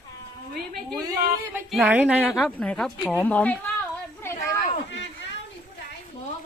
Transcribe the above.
อุ้ยไม่จริงหรอก ไหนไหนนะครับ ไหนครับหอมหอม ผู้ใดเล่า ผู้ใดเล่า บอก